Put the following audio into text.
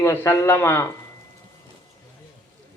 ওয়াসাল্লামা।